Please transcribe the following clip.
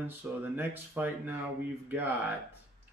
So the next fight now we've got.